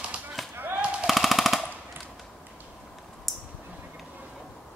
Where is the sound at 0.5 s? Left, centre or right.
Right.